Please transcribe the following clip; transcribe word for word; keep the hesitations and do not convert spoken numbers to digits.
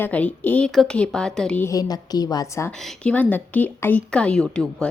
संध्याकाळी एक खेपा तरी हे नक्की वाचा किंवा नक्की ऐका यूट्यूबवर.